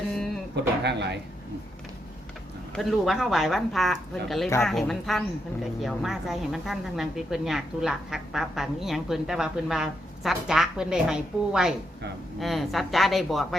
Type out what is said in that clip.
คนเดินทางหลาย เพิ่นรู้ว่าเฮาไหว้วันพระเพิ่นก็เลยมาให้มันทันเพิ่นก็เกี่ยวมาใส่ให้มันทันทั้งนั้นที่เพิ่นยากธุระคักปะปังอีหยังเพิ่นแต่ว่าเพิ่นว่าสัจจะเพิ่นได้ให้ปู่ไว้ ครับ เออสัจจะได้บอกไว้